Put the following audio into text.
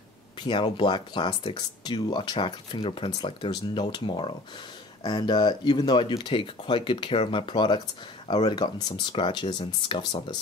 Piano black plastics do attract fingerprints like there's no tomorrow. And even though I do take quite good care of my products, I already gotten some scratches and scuffs on this.